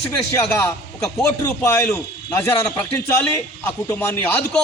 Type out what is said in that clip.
ఎక్స్గ్రేషియాగా 1 కోటి రూపాయలు నజరాన ప్రకటించాలి. ఆ కుటుంబాన్ని ఆదుకో.